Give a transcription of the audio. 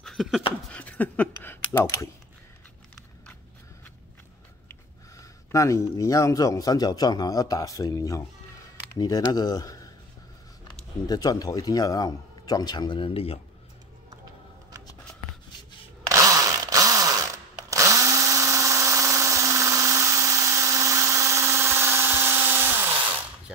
绕开。那你要用这种三角钻哈，要打水泥哈，你的钻头一定要有那种撞墙的能力哦。